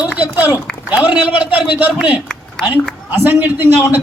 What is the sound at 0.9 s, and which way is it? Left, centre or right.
A man's voice, right.